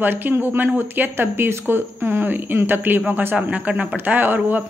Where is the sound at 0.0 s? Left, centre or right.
Right.